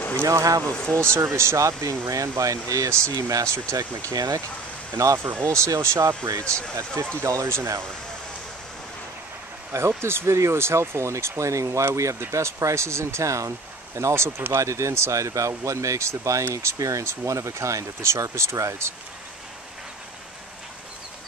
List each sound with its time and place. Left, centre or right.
0.2 s speech: right
0.7 s speech: centre
1.1 s speech: right
1.6 s speech: right
3.7 s speech: right
4.9 s speech: right
5.4 s speech: right
7.4 s speech: right
9.7 s speech: right
16.7 s speech: right
17.0 s speech: right